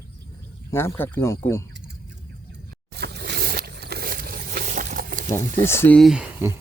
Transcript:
งามคักพี่น้องกุ้ง หลังที่สี่